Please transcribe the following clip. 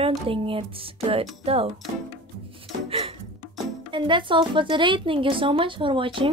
Don't think it's good though. And that's all for today. Thank you so much for watching.